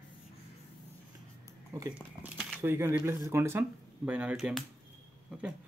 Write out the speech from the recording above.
Okay, so you can replace this condition by nullity M. Okay.